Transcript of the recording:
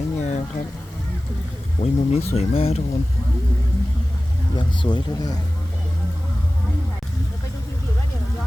งามครับ โอ้ยมุมนี้สวยมากทุกคน อย่างสวยเลยแหละ